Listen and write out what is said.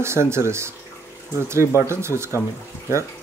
Sensor is. The three buttons which come in. Yeah.